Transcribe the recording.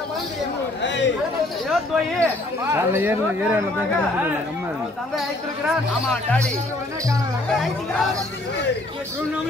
தந்தை அழைத்திருக்கிறார். ஆமா டாடி. உடனே காண.